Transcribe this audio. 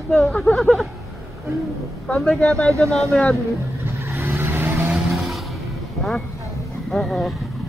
Tambay kaya tayo dyan mamaya, di. Ha? Oo.